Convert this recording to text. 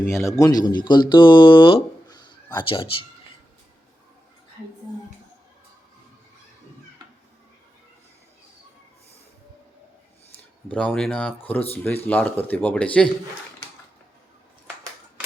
मी याला गुंजी गुंजी करतो. अच्छा अच्छा. खायचं नाही. ब्राउनी ना खरंच लईच लाड करते बाबड्याचे.